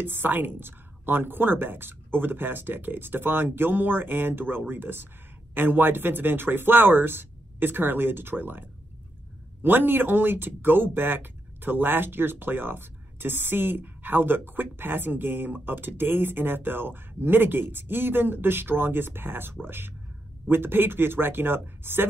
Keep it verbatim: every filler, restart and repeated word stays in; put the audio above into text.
Signings on cornerbacks over the past decade, Stephon Gilmore and Darrelle Revis, and why defensive end Trey Flowers is currently a Detroit Lion. One need only to go back to last year's playoffs to see how the quick passing game of today's N F L mitigates even the strongest pass rush, with the Patriots racking up seven.